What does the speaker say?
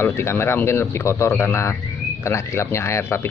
Kalau di kamera mungkin lebih kotor karena kena kilapnya air, tapi